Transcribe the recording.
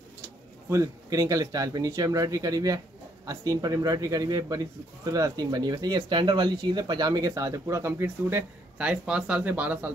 Full crinkle style पे, नीचे embroidery करी हुई है, आस्तीन पर एम्ब्रॉयडरी करी हुई है, बड़ी खूबसूरत आस्तीन बनी है। वैसे ये स्टैंडर्ड वाली चीज़ है, पजामे के साथ है, पूरा कंप्लीट सूट है। साइज़ 5 साल से 12 साल।